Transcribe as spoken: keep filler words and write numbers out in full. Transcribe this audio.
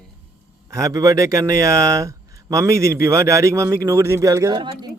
Happy birthday Kannayya. మమ్మీకి తినిపివా? డాడీకి మమ్మీకి నువ్వు కూడా తినిపించాలి కదా.